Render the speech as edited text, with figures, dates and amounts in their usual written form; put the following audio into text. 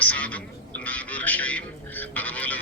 പ്രസാദും നാദിർഷയും അതുപോലെ.